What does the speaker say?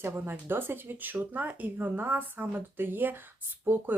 Вона досить відчутна і вона саме додає спокою.